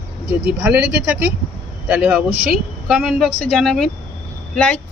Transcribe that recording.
যদি ভালো লেগে থাকে তাহলে অবশ্যই কমেন্ট বক্সে জানাবেন, লাইক।